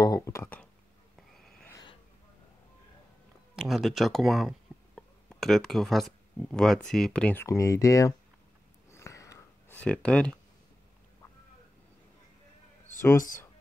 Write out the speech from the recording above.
Tata. Deci acum cred că v-ați prins cum e ideea. Setări. Sus.